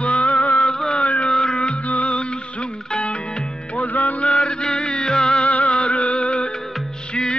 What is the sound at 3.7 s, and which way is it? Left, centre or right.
Music, left.